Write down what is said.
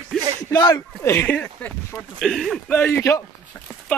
No! No, you can't.